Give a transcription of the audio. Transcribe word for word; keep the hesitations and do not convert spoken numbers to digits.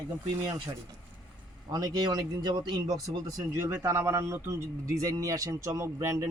একদম প্রিমিয়াম শাড়ি। অনেকেই অনেকদিন যাবত ইনবক্সে বলতেছেন, জুয়েল ভাই, তানা বানার নতুন ডিজাইন নিয়ে আসেন, চমক ব্র্যান্ডের।